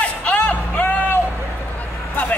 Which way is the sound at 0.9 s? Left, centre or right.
Left.